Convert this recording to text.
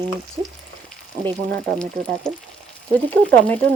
নিচ্ছি বেগুন আর টমেটোটাকে। যদি কেউ টমেটো